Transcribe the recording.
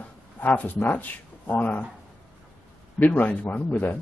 Half as much on a mid-range one with a